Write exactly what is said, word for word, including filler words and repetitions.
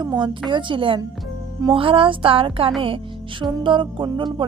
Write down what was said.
মন্ত্রীও ছিলেন। মহারাজ তার কানে সুন্দর কুণ্ডল।